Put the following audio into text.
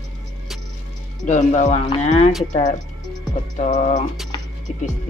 Daun bawangnya kita potong tipis-tipis.